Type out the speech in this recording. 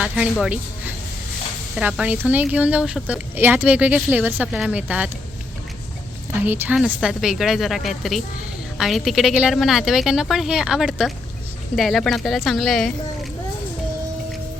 Bath आणि body. तर आपण इथूनही घेऊन जाऊ शकतो. यात वेगवेगळे फ्लेवर्स आपल्याला मिळतात आणि छान असतात, वेगळं आहे जरा काहीतरी. आणि तिकडे गेल्यावर मग नातेवाईकांना पण हे आवडतं, द्यायला पण आपल्याला चांगलं आहे.